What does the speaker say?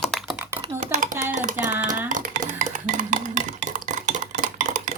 หนูตกใจเหรอจ๊ะ?